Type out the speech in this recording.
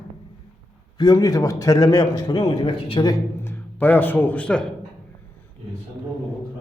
Bir gömleği de bak terleme yapmış, görüyor musun? Demek ki içeri bayağı soğuk usta. Sen de oğlum.